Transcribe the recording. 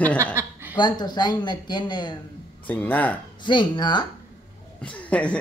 ¿Cuántos años me tiene? Sin nada. Sin nada.